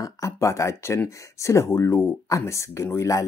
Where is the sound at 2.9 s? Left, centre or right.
Left.